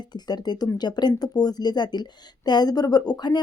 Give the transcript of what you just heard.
असतील तर ते तुमच्यापर्यंत पोहोचले जातील. त्याचबरोबर उखाणे.